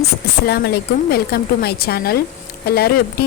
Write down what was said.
அஸ்ஸலாமு அலைக்கும், welcome to my channel. எல்லோரும் எப்படி